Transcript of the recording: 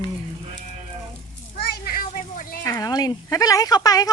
เฮ้ย มาเอาไปหมดเลย อ่ะน้องลินไม่เป็นไรให้เขาไปให้เขา